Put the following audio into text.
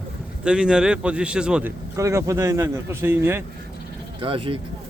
Te winery po 200 zł. Kolega podaje namiar, proszę imię. Kazik.